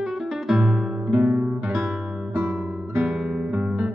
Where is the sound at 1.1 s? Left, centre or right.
Right.